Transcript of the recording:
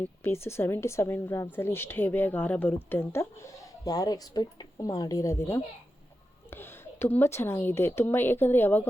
Piece 77 ಗ್ರಾಮ್ಸಲ್ಲಿ ಇಷ್ಟು ಹೆವಿಯಾಗಿ ಹಾರ ಬರುತ್ತೆ ಅಂತ ಯಾರು ಎಕ್ಸ್ಪೆಕ್ಟ್ ಮಾಡಿರೋದಿಲ್ಲ. ತುಂಬ ಚೆನ್ನಾಗಿದೆ ತುಂಬ. ಏಕೆಂದರೆ ಯಾವಾಗ.